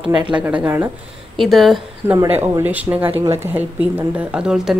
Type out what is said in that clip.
ആയിട്ടുള്ള ഘടകമാണ്. ഇത് നമ്മുടെ ഓവുലേഷന് കാര്യങ്ങളൊക്കെ ഹെൽപ്പ് ചെയ്യുന്നുണ്ട്. അതുപോലെ തന്നെ.